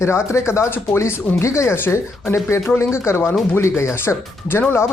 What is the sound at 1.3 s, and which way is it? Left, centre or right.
Speech, left.